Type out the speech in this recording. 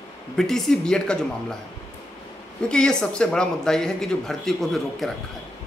BTC BEd का जो मामला है, क्योंकि ये सबसे बड़ा मुद्दा ये है कि जो भर्ती को भी रोक के रखा है।